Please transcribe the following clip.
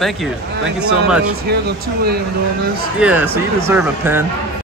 Thank you. Thank you so much. I was here till 2 a.m. doing this. Yeah, so you deserve a pen.